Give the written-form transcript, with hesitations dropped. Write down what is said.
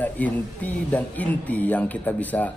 Inti dan inti yang kita bisa.